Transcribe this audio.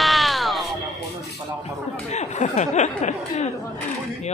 Alam ko, no, di pala ako marunong.